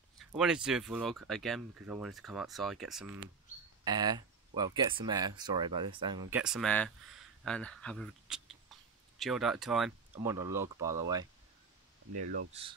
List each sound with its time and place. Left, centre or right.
0.2 s speech: centre
12.2 s speech: right